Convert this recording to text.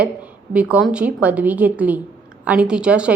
बीकॉमची पदवी घेतली आणि तिच्या.